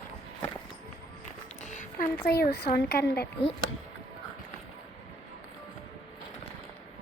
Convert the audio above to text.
มันจะอยู่ซ้อนกันแบบนี้